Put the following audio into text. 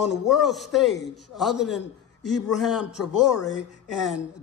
On the world stage, other than Ibrahim Traore and